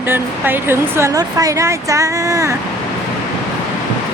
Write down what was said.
เดินไปถึงสวนรถไฟได้จ้า